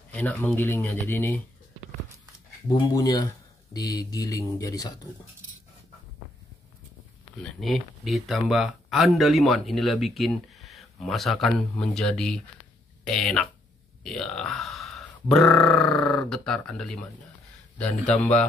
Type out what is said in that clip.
Enak menggilingnya. Jadi ini bumbunya digiling jadi satu. Nah, ini ditambah andaliman. Inilah bikin masakan menjadi enak. Ya, bergetar andalimannya. Dan ditambah